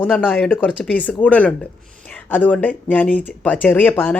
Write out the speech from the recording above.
3 എണ്ണം ആയതുകൊണ്ട് കുറച്ച് പീസ് കൂടുതലുണ്ട്. അതുകൊണ്ട് ഞാൻ ഈ ചെറിയ പാന.